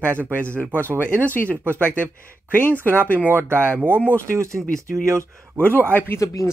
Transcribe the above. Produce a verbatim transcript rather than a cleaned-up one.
Past and present. Plus, from an industry perspective, things could not be more dire. More and more studios seem to be studios. Original I Ps are being